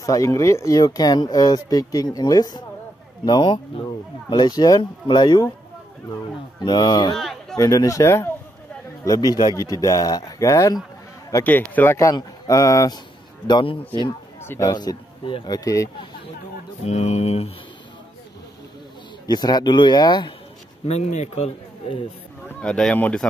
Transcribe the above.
Bahasa Inggris, you can speaking English? No. No. Malaysian, Melayu? No. No. Indonesia? Lebih lagi tidak, kan? Oke, silakan Don in. Sit down. Sit. Iya. Oke. Istirahat dulu ya. Make me call. Ada yang mau disampaikan?